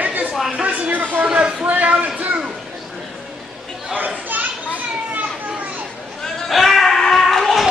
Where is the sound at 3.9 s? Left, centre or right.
Right.